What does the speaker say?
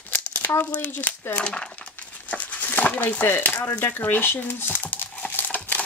Probably just maybe like the outer decorations.